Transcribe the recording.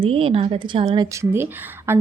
నాకైతే చాలా నచ్చింది.